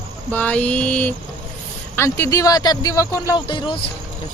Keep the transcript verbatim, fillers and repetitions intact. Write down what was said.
बाई, आणि ती दिवा, त्यात दिवा कोण लावतोय रोज?